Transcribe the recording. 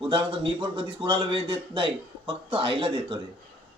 उदाहरणार्थ मी पण कधीच कोणाला वेळ देत नाही, फक्त आईला देतो रे.